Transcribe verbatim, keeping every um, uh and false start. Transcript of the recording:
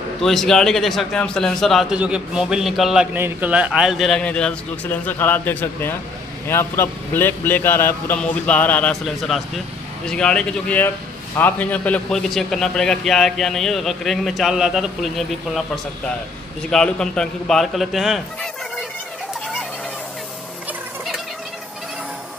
तो इस गाड़ी का देख सकते हैं हम साइलेंसर आते जो कि मोबिल निकल रहा है कि नहीं निकल रहा है, आयल दे रहा है कि नहीं दे रहा है, जो साइलेंसर खराब देख सकते हैं। यहाँ पूरा ब्लैक ब्लैक आ रहा है, पूरा मोबिल बाहर आ रहा है साइलेंसर रास्ते। इस गाड़ी के जो कि है हाफ इंजन पहले खोल के चेक करना पड़ेगा क्या है क्या नहीं है। अगर क्रैंक में चाल रहा था तो फुल इंजन भी खोलना पड़ सकता है। इस गाड़ी को हम टंकी को बाहर कर लेते हैं।